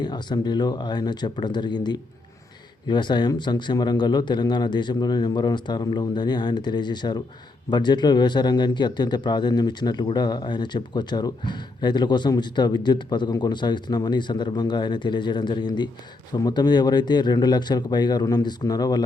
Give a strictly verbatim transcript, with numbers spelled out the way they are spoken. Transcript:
అసెంబ్లీలో ఆయన చెప్పడం జరిగింది. వ్యవసాయం, సంక్షేమ రంగాల్లో తెలంగాణ దేశంలోనే నెంబర్ వన్ స్థానంలో ఉందని ఆయన తెలియజేశారు. బడ్జెట్లో వ్యవసాయ రంగానికి అత్యంత ప్రాధాన్యం ఇచ్చినట్లు కూడా ఆయన చెప్పుకొచ్చారు. రైతుల కోసం ఉచిత విద్యుత్ పథకం కొనసాగిస్తున్నామని ఈ సందర్భంగా ఆయన తెలియజేయడం జరిగింది. సో మొత్తం మీద ఎవరైతే రెండు లక్షలకు పైగా రుణం తీసుకున్నారో వాళ్ళ.